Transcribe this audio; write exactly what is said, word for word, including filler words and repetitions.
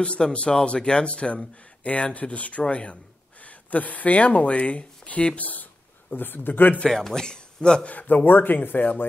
Themselves against him and to destroy him. The family keeps, the, the good family, the, the working family,